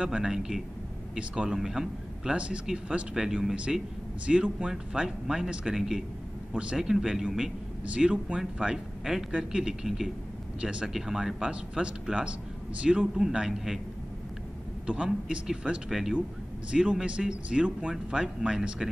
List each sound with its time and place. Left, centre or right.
0.0 s speech: centre
2.3 s speech: centre
6.8 s speech: centre
7.8 s speech: centre
10.6 s speech: centre
10.9 s speech: centre
14.9 s speech: centre
15.9 s speech: centre